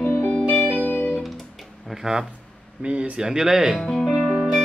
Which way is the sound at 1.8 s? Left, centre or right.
Centre.